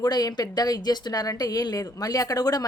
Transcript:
కూడా ఏం పెద్దగా ఇది చేస్తున్నారంటే ఏం లేదు. మళ్ళీ అక్కడ కూడా.